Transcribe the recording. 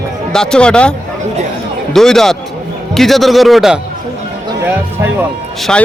দাঁত কয়টা? দুই দাঁত। কি জাতের গরু এটা?